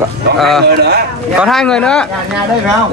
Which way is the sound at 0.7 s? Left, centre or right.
Right.